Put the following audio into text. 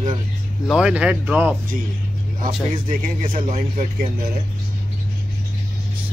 Lion head drop. जी, आप face देखें कैसा लॉइन कट के अंदर है।